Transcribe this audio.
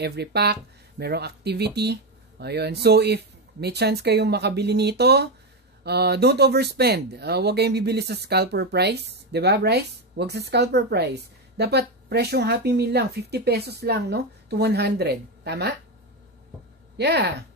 Every pack, merong activity. Ayun. So, if may chance kayong makabili nito, don't overspend. Huwag kayong bibili sa scalper price. 'Di ba, Bryce? Huwag sa scalper price. Dapat presyong Happy Meal lang, 50 pesos lang, no? To 100. Tama? Yeah.